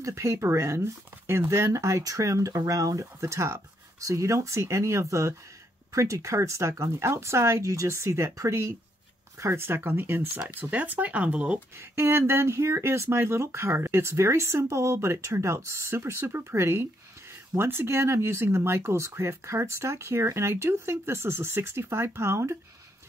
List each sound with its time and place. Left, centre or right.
0.0 s speech: right; by 11.6 s centre
11.9 s speech: right